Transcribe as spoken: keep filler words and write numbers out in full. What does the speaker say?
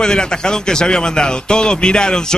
Del atajadón que se había mandado. Todos miraron.